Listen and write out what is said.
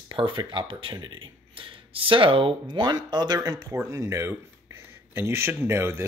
Perfect opportunity. So one other important note, and you should know this.